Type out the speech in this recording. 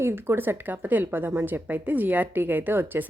ఇది కూడా సెట్ కాకపోతే వెళ్ళిపోదామని చెప్పి అయితే జిఆర్టీకి అయితే వచ్చేసాం.